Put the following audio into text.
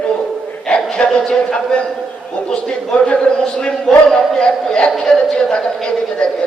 এক খেয়ালে চেয়ে থাকবেন। উপস্থিত বৈঠকের মুসলিম বোন, আপনি একটু এক খেয়ালে চেয়ে থাকেন, এদিকে দেখেন।